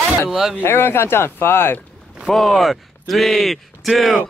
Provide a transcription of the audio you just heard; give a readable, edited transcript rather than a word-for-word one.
I love you. Everyone count down. 5, 4, 3, 2.